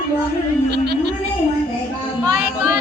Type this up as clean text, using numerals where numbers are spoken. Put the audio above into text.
ปล่อยก่อน